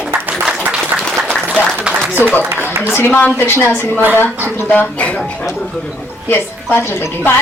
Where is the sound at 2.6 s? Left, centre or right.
Right.